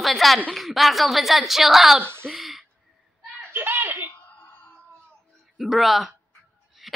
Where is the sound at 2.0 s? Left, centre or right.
Right.